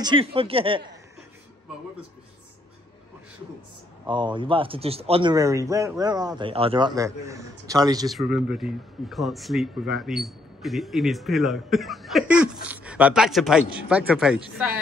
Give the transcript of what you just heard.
Did you forget? My Wetherspoons. My shorts. Oh, you might have to just honorary. Where are they? Oh, they're up there. Charlie's just remembered he can't sleep without these in his pillow. Right, back to Paige. Back to Paige. So.